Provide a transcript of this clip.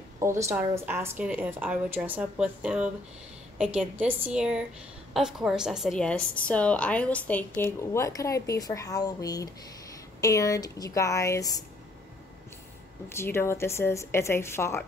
Oldest daughter was asking if I would dress up with them again this year. Of course, I said yes. So I was thinking, what could I be for Halloween? And you guys, do you know what this is? It's a fox.